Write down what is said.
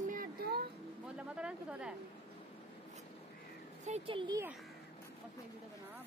बोला मत रहा इसको थोड़ा। सही चल रही है। बस ये वीडियो बना।